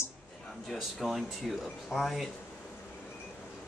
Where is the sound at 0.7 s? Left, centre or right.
Centre.